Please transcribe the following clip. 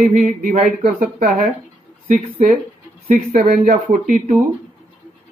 भी डिवाइड कर सकता है 6 से, 6 7 जा 42।